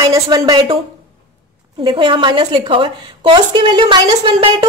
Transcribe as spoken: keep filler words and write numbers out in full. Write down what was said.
Minus one by two. देखो यहाँ minus लिखा हुआ है, कोस की value minus one by two.